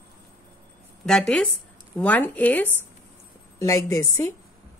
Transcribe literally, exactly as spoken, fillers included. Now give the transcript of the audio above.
That is, one is like this, see.